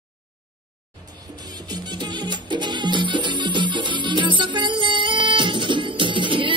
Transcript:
(no speech)